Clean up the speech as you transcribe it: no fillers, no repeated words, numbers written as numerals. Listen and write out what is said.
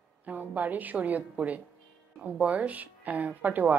আমার বাড়ি শরীয়তপুরে। বয়স 41।